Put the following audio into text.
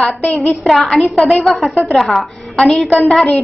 ते विसरा आणि सदैव हसत रहा. अनिल कंधारे.